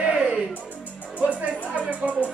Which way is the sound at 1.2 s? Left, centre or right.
Right.